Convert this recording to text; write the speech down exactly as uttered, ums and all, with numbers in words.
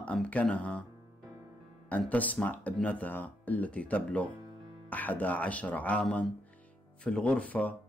أمكنها أن تسمع ابنتها التي تبلغ أحد عشر عاما في الغرفة.